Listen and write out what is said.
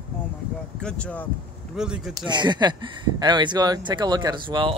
Oh my god, good job. Really good job. Anyways, go take a look at it as well.